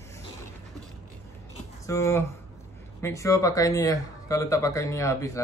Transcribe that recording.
So make sure pakai ni ya. Kalau tak pakai ni habis lah.